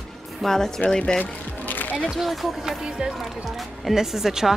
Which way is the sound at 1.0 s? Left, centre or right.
Left.